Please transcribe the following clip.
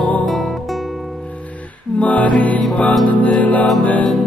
Marii Panny lamentu.